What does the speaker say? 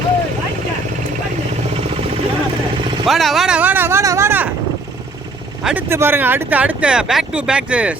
வாடா வாடா வாடா வாடா வாடா. அடுத்து பாருங்க, அடுத்து back to back.